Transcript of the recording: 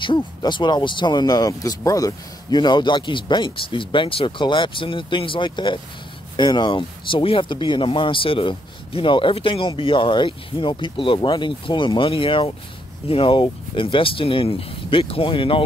Truth. That's what I was telling this brother, you know, like these banks are collapsing and things like that. And so we have to be in the mindset of, you know, everything gonna be all right. You know, people are running, pulling money out, you know, investing in Bitcoin and all.